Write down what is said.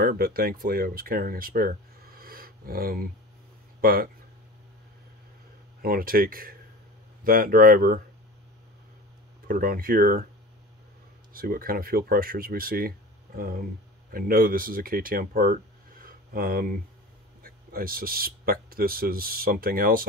But thankfully I was carrying a spare. But I want to take that driver, put it on here, see what kind of fuel pressures we see. I know this is a KTM part. I suspect this is something else.